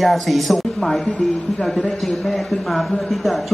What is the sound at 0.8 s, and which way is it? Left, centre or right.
A woman's voice, left.